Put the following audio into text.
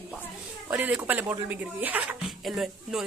और ये देखो पहले बॉटल भी गिर गई। नो।